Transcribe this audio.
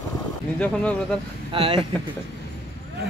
Nijokonba brother. Hai.